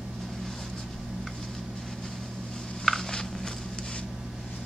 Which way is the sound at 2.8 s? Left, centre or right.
Centre.